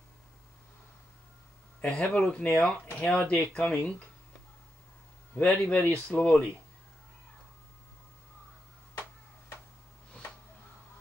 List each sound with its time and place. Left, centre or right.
1.8 s speech: centre
5.4 s speech: left